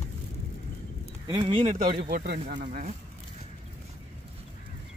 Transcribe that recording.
இனி மீன் எடுத்து அப்படியே போட்டுற வேண்டியதான் நம்ம.